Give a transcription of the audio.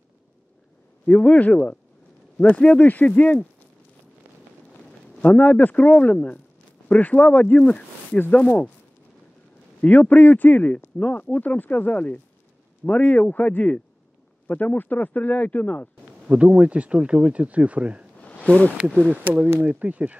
И выжила. На следующий день она обескровленная пришла в один из домов. Ее приютили, но утром сказали: «Мария, уходи, потому что расстреляют и нас». Вдумайтесь только в эти цифры. 44,5 тысяч.